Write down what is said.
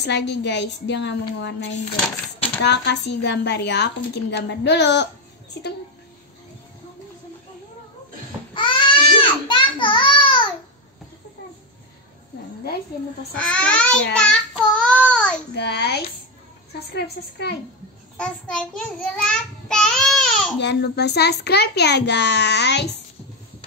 Lagi guys, dia nggak mau ngewarnain guys. Kita kasih gambar ya, aku bikin gambar dulu. Situ. Ah, takut. Nah guys, jangan lupa subscribe ya. Takut. Guys, subscribe, subscribe. Subscribe-nya gratis. Jangan lupa subscribe ya guys.